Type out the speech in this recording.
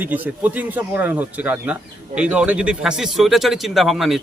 কিসের প্রতিহিংসা পরায়ণ হচ্ছে কাজ না। এই ধরনের যদি ফ্যাসিস্ট স্বৈরাচারী চিন্তা ভাবনা নিয়ে।